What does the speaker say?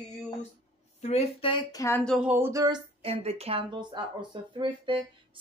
Use thrifted candle holders, and the candles are also thrifted.